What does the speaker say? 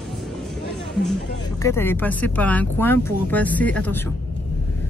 Chouquette, elle est passée par un coin pour passer. Attention.